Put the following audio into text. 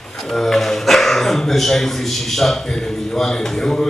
167 de milioane de euro.